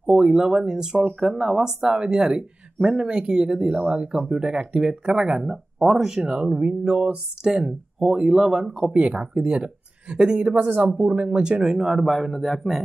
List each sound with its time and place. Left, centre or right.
0.0 s speech: centre